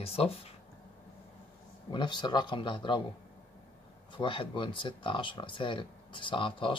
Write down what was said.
0، ونفس الرقم ده هضربه في 1.6 10 سالب 19.